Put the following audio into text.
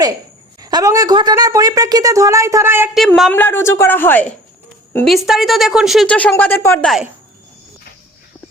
এবং এই ঘটনার পরিপ্রেক্ষিতে ধলাই থানায় একটি মামলা রুজু করা হয়। বিস্তারিত দেখুন শিলচর সংবাদের পর্দায়।